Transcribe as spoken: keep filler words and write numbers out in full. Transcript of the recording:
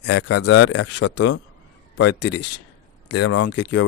এক হাজার একশত পঁয়ত্রিশ। তাহলে আমরা অঙ্কে কীভাবে